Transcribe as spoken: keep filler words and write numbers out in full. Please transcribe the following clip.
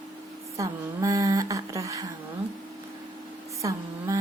สัมมาอะระหัง สัมมา